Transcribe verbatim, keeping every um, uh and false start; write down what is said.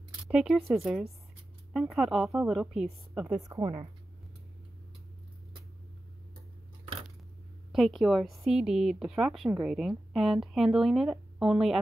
Take your scissors and cut off a little piece of this corner. Take your C D diffraction grating and, handling it only at